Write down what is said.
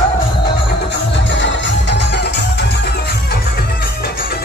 (no speech)